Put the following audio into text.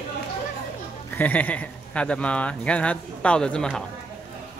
嘿嘿嘿，他的猫啊，你看它抱的这么好。